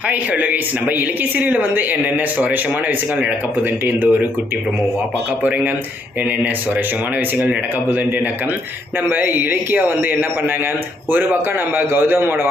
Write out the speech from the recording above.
Hi hello guys, நம்ம இலக்கிய சீரியலில் வந்து என்னென்ன சுவாரஸ்யமான விஷயங்கள் நடக்க போகுதுன்ட்டு இந்த ஒரு குட்டி ப்ரோமோவாக பார்க்க போகிறேங்க. என்னென்ன சுவாரஸ்யமான விஷயங்கள் நடக்க போகுதுன்ட்டு நம்ம இலக்கியா வந்து என்ன பண்ணாங்க, ஒரு பக்கம் நம்ம கௌதமோட